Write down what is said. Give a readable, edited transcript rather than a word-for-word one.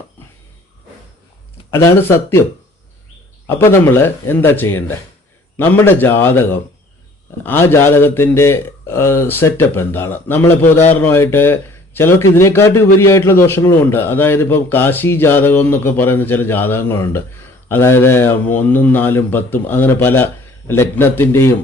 അതാണ് സത്യം. അപ്പോൾ നമ്മൾ എന്താ ചെയ്യേണ്ടത്? നമ്മുടെ ജാതകം, ആ ജാതകത്തിന്റെ സെറ്റപ്പ് എന്താണ്? നമ്മളിപ്പോൾ ഉദാഹരണമായിട്ട് ചിലർക്ക് ഇതിനെക്കാട്ടി ഉപരിയായിട്ടുള്ള ദോഷങ്ങളുമുണ്ട്. അതായത് ഇപ്പം കാശി ജാതകം എന്നൊക്കെ പറയുന്ന ചില ജാതകങ്ങളുണ്ട്. അതായത് 1, 4, 10 അങ്ങനെ പല ലഗ്നത്തിന്റെയും.